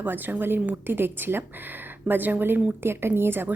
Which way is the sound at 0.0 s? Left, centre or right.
Right.